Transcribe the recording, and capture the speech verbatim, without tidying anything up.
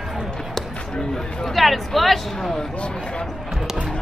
You got it, Squash.